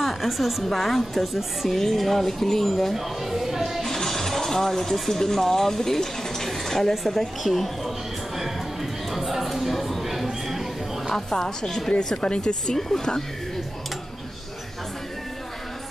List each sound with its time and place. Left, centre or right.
0.0 s a woman's voice: centre
3.8 s speech: centre
9.1 s a sound: centre
11.1 s a woman's voice: centre
12.7 s a woman's voice: centre